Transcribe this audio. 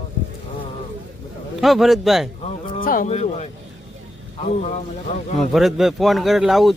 હા ભરતભાઈ, હા, ભરતભાઈ ફોન કરે એટલે આવું.